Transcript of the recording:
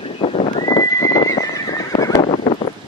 (no speech)